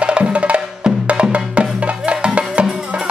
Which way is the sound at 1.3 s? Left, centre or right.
Right.